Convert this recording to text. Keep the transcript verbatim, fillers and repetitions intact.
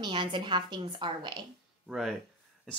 Demands and have things our way. Right. And